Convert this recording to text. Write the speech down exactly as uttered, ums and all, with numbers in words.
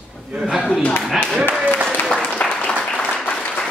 Actually,